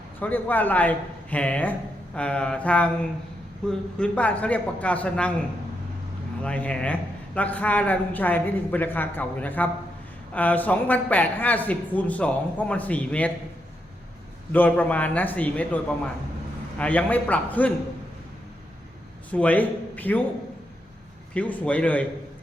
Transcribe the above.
เขาเรียกว่าลายแห ทางพื้นบ้านเขาเรียกปากกาสนัง ลายแห ราคานะลุงชัยนี่เป็นราคาเก่าอยู่นะครับ2,850คูณ2เพราะมัน 4 เมตร โดยประมาณนะ 4 เมตรโดยประมาณ ยังไม่ปรับขึ้น สวยผิว ผิวสวยเลย